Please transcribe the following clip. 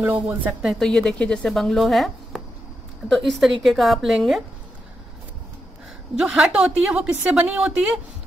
बोल सकते हैं। तो ये देखिए जैसे बंगलो है, तो इस तरीके का आप लेंगे। जो हट होती है वो किससे बनी होती है?